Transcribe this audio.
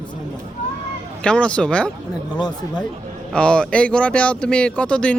কেমন আছো ভাইয়া? অনেক ভালো আছি ভাই। এই ঘোড়াটা তুমি কতদিন?